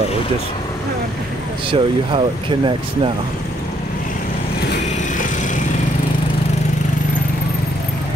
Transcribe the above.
We'll just show you how it connects now.